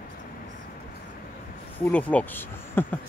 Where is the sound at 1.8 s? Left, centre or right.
Centre.